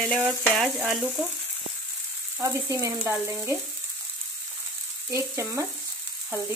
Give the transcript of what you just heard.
और प्याज आलू को। अब इसी में हम डाल देंगे 1 चम्मच हल्दी।